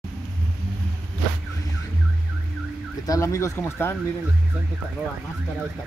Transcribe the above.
¿Qué tal, amigos? ¿Cómo están? Miren, les presento esta nueva máscara, esta